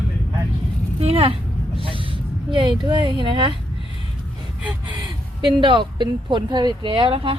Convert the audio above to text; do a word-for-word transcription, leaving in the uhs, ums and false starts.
นี่ค่ะ ใหญ่ด้วยเห็นไหมคะ เป็นดอกเป็นผลผลิตแล้วนะคะ